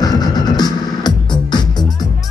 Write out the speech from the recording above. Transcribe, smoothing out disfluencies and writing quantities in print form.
(no speech)